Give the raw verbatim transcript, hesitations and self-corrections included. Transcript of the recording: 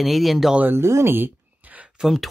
Canadian dollar loonie from